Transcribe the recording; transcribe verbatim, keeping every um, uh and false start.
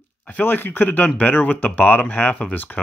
I feel like you could have done better with the bottom half of his coat.